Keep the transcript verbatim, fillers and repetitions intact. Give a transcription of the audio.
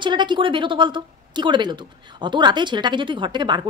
ছেলেটা কি করে বেরোতো বলতো, কি করে বেরোতো অত রাতে ছেলেটাকে যে তুই ঘর থেকে বার?